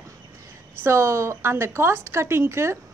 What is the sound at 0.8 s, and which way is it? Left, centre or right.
A woman's voice, right.